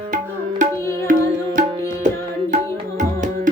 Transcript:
লুটিয়া লুটিয়া নিও।